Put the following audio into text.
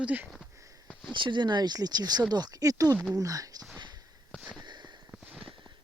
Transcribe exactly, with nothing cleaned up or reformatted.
Сюди. І сюди навіть летів, садок. І тут був навіть.